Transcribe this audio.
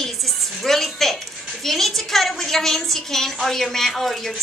It's really thick. If you need to cut it with your hands, you can, or your mat, or your.